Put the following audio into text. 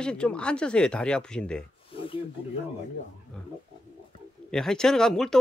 좀 앉으세요. 다리 아프신데. 예, 하이 저는 가 물.